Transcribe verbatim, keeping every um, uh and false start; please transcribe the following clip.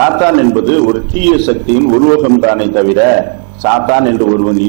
சாத்தான் என்பது ஒரு தீய சக்தியின் உருவகம்தானே தவிர சாத்தான் என்று ஒருவன்.